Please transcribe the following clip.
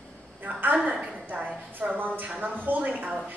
Now, I'm not gonna die for a long time. I'm holding out.